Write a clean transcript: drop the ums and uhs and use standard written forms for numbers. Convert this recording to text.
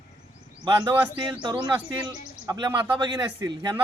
बांधव असतील, तरुण असतील, आपल्या माता भगिनी असतील, ह्यांना.